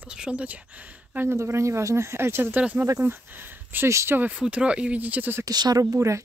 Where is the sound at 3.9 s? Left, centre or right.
Right.